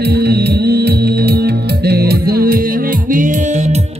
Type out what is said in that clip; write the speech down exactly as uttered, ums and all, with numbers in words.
Để rồi anh biết.